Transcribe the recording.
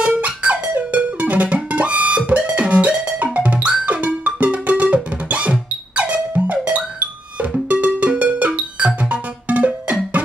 (no speech)